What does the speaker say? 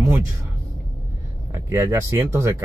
Mucho. Aquí hay cientos de